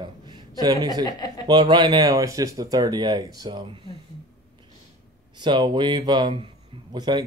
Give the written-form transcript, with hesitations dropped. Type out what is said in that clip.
76. Well, right now it's just a 38. So we thank